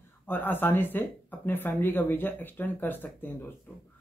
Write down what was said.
और आसानी से अपने फैमिली का वीज़ा एक्सटेंड कर सकते हैं दोस्तों।